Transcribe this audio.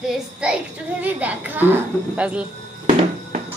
ড্রেসটা একটুখানি দেখা। ব্যাস।